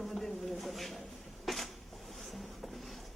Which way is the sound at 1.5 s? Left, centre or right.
Centre.